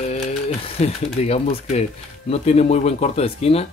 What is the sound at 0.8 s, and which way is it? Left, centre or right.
Speech, left.